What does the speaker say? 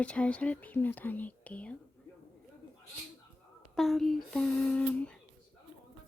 잘 살피며 다닐게요. 빰빰.